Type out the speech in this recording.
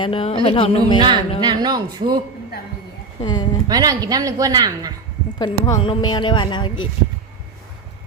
เนาะเพิ่นห้องนมแมวเนาะ น้ำน้องชู เออ ไว้น้องกินน้ำหรือกลัวน้ำนะ เพิ่นห้องนมแมวได้ว่านะเมื่อกี้